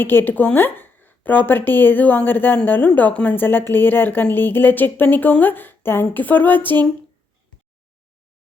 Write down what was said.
கேட்டுக்கோங்க. ப்ராப்பர்ட்டி எது வாங்குறதா இருந்தாலும் டாக்குமெண்ட்ஸ் எல்லாம் கிளியராக இருக்கான்னு லீகலாக செக் பண்ணிக்கோங்க. Thank you for வாட்சிங்.